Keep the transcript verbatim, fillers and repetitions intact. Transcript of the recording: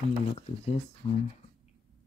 And you look through this one,